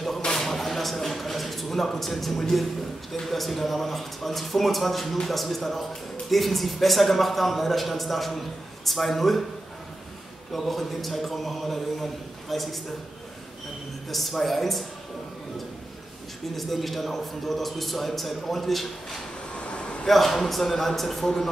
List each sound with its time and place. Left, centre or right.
0.4 s a sound: centre
3.3 s a man's voice: centre
10.5 s a man's voice: centre
14.0 s a man's voice: centre
16.5 s a man's voice: centre
19.5 s vehicle: left
20.1 s a man's voice: centre